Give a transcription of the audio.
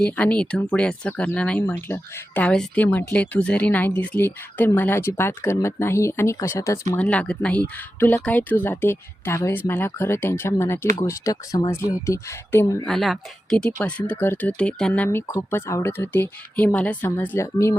आणि इथून पुढे असं करणार नाही म्हटलं. त्यावेळेस ते म्हटले, तू जरी नाही दिसली तर मला अजिबात करमत नाही आणि कशातच मन लागत नाही, तुला काय तू जाते. त्यावेळेस मला खरं त्यांच्या मनातील गोष्ट समजली होती. ते मला किती पसंत करत होते, त्यांना मी खूपच आवडत होते हे मला समजलं. मी.